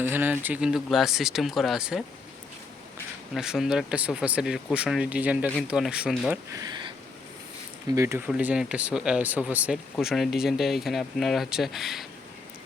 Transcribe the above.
এখানে হচ্ছে কিন্তু গ্লাস সিস্টেম করা আছে। অনেক সুন্দর একটা সোফা সেটের কুশনের ডিজাইনটা কিন্তু অনেক সুন্দর, বিউটিফুল ডিজাইন একটা সোফা সেট। কুশনের ডিজাইনটা এখানে আপনারা হচ্ছে।